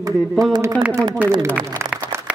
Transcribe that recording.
De todo o metal de Pontevedra.